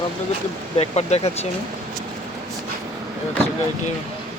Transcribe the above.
আপনাদেরকে ব্যাকপার্ট দেখাচ্ছি আমি। এই হচ্ছে গাড়িটির।